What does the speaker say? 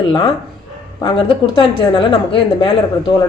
அங்கேருந்து கொடுத்து அனுப்பிச்சதுனால நமக்கு இந்த மேலே இருக்கிற தோலோட.